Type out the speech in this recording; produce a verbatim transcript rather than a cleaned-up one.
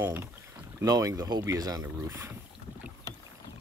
Home, knowing the Hobie is on the roof.